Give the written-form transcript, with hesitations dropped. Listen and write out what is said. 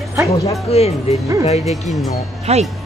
はい。 500円で2回できんの。はい。